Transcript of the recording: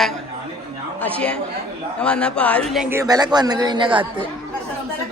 പക്ഷേ ഞാൻ വന്നപ്പോ ആരുമില്ലെങ്കിൽ ഇവലൊക്കെ വന്നു പിന്നെ കാത്ത്.